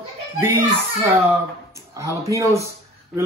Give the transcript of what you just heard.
These jalapenos.